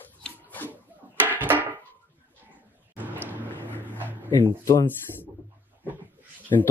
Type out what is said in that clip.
Entonces.